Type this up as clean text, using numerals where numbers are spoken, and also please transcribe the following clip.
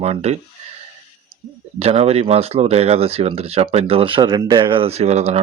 ஆண்டு ஜனவரி மாதத்தில் ஒரு ஏகாதசி வந்துருச்சு. அப்போ இந்த வருஷம் 2 ஏகாதசி வர்றதுனால.